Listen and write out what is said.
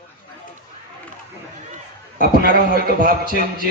আপনারা হয়তো ভাবছেন যে।